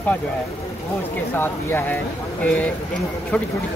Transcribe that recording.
जो है वो इसके साथ दिया है कि इन छोटी छोटी।